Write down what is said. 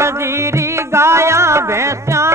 जी री गायां भैंस्यां।